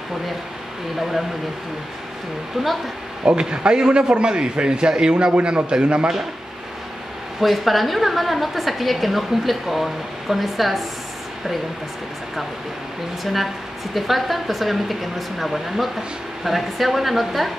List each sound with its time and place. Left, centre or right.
3.3 s a man's voice: right
7.3 s a woman's voice: centre
13.2 s a woman's voice: centre